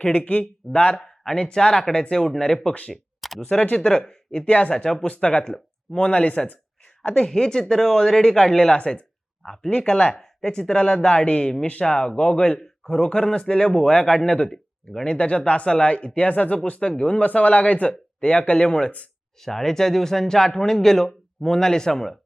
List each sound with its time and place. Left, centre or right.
0.0 s speech: left; by 2.7 s centre
2.7 s speech: left
3.2 s a sound: centre
3.8 s speech: centre
4.4 s speech: left
4.7 s speech: centre
5.0 s speech: left
7.0 s speech: centre
8.7 s speech: left
19.4 s speech: centre